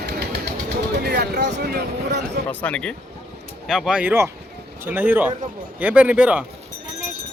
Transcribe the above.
ప్రస్తుతానికి. ఏపా హీరో, చిన్న హీరో, ఏం పేరు నీ పేరు?